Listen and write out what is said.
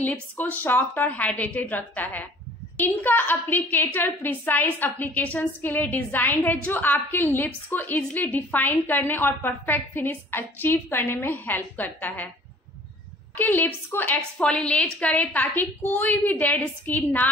Lips को soft और hydrated रखता है। इनका applicator precise applications के लिए डिजाइंड है, जो आपके लिप्स को इजीली डिफाइन करने और perfect finish achieve करने में हेल्प करता है। आपके लिप्स को एक्सफोलिएट करें ताकि कोई भी डेड स्किन ना